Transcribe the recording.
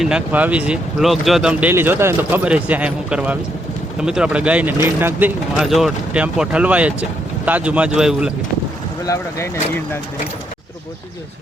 નાખવા આવી છે. બ્લોગ જો તમે ડેલી જોતા હોય તો ખબર હશે અહીંયા શું કરવા આવી. તો મિત્રો, આપણે ગાયને નીણ નાખી દઈ. આ જો ટેમ્પો ઠલવાય જ છે, તાજું માજું એવું લાગે. પેલા આપણે ગાયને નીણ નાખી દઈએ. મિત્રો, પહોંચી ગયો છે.